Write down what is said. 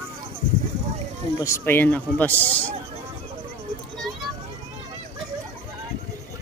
Hubas pa yan, hubas.